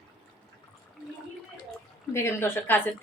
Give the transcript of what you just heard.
দেখেন দর্শক, কাছের।